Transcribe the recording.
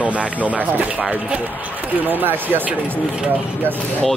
Noel Mack's gonna get fired and shit. Dude, Noel Mack's yesterday's news, bro. Yesterday.